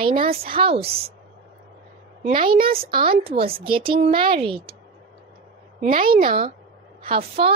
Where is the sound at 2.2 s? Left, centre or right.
Right.